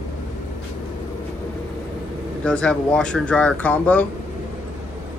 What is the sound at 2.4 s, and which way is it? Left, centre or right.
Speech, centre.